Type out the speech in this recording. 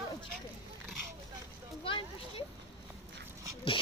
Вань, пошли.